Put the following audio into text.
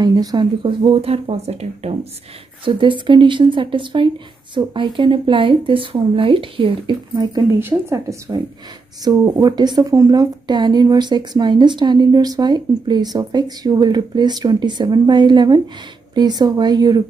Minus 1, because both are positive terms. So this condition satisfied. So I can apply this formula here if my condition satisfied. So what is the formula of tan inverse x minus tan inverse y? In place of x you will replace 27 by 11, place of y you